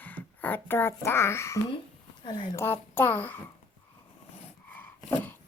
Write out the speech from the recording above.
ตัวตา อืมอะไรลูก ตาตา。